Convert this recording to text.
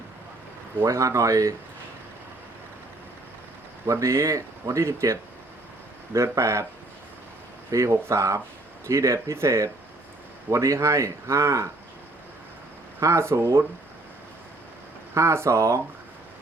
หวยฮานอย วันนี้วันที่ 17 เดือน 8 ปี 63 ทีเด็ดพิเศษ วันนี้ให้ 5 50 52